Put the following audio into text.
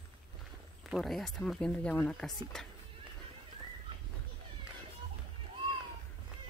Por allá estamos viendo ya una casita.